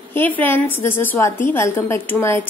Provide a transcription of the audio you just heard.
Hey friends, this is Swati. Welcome back to my